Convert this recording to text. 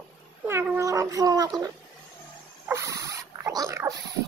না ঘুমালে আবার ভালো লাগে না। উফ, খুলে না, উফ।